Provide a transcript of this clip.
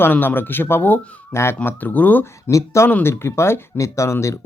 আনন্দ আমরা কিসে পাবো না? একমাত্র গুরু নিত্যানন্দের কৃপায়, নিত্যানন্দের।